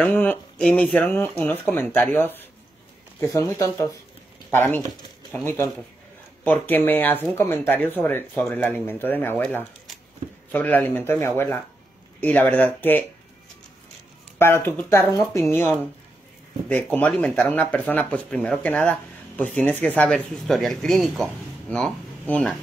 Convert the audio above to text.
Y me hicieron unos comentarios que son muy tontos, para mí, son muy tontos, porque me hacen comentarios sobre el alimento de mi abuela, sobre el alimento de mi abuela. Y la verdad que para tú dar una opinión de cómo alimentar a una persona, pues primero que nada, pues tienes que saber su historial clínico, ¿no? Una.